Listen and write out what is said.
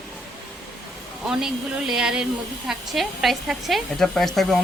অনেকগুলো লেয়ারের মধ্যে থাকছে। প্রাইস থাকছে? এটা প্রাইস থাকবে।